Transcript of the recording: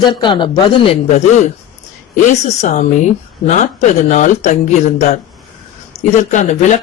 இதற்கான பதில் என்பது இயேசுசாமி 40 நாள் தங்கியிருந்தார். இதற்கான